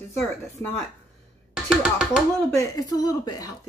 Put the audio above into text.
Dessert that's not too awful. A little bit, it's a little bit healthy.